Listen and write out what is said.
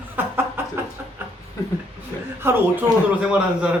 하루 5천 원으로 생활하는 사람.